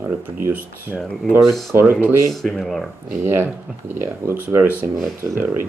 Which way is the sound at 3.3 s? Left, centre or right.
Right.